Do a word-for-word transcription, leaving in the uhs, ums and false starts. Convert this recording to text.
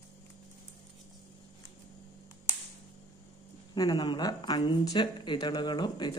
അങ്ങനെ നമ്മൾ അഞ്ച് ഇതളുകളും ഇത്.